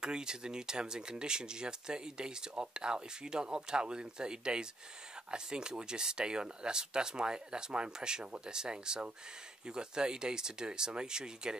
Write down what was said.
Agree to the new terms and conditions. You have 30 days to opt out. If you don't opt out within 30 days, I think it will just stay on. That's my impression of what they're saying. So you've got 30 days to do it. So make sure you get it.